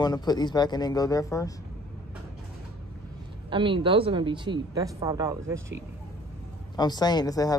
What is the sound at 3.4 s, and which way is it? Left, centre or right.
A woman's voice, centre.